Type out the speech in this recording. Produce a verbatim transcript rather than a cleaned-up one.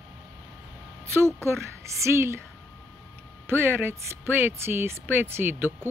Цукор, сіль, перець, спеції, спеції до.